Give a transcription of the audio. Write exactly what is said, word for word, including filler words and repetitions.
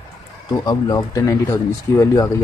तो अब log ten ninety thousand इसकी वैल्यू आ गई।